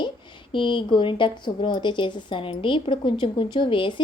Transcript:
ఈ గోరింటాకు శుభ్రం అయితే చేసేసానండి. ఇప్పుడు కొంచెం కొంచెం వేసి.